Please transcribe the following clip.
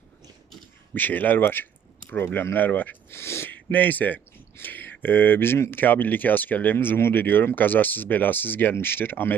Bir şeyler var. Problemler var. Neyse. Bizim Kabil'deki askerlerimiz umut ediyorum kazasız belasız gelmiştir.